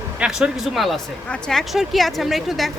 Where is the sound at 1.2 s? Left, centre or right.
Centre.